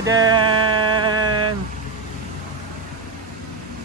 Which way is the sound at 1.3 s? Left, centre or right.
Right.